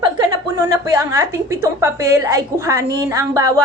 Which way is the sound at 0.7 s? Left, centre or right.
Centre.